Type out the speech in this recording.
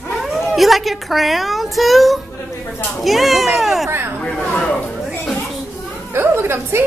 You like your crown too? Yeah. Ooh, look at them teeth.